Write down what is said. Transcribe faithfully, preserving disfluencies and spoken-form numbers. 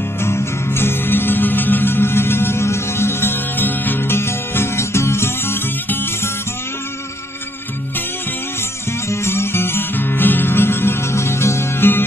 (no speech)